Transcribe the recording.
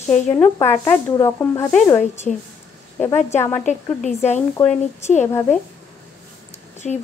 সেই জন্য পাটা দুরকমভাবে রয়েছে। এবার জামাটা একটু ডিজাইন করে নিচ্ছি এভাবে।